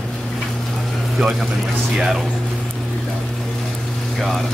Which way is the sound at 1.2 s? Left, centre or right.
Centre.